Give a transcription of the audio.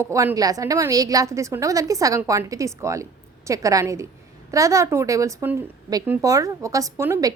1 glass అంటే మనం ఏ glass తీసుకుంటామో దానికి సగం క్వాంటిటీ తీసుకోవాలి చక్కెర అనేది. తర్వాత 2 table spoon baking powder, 1 spoon.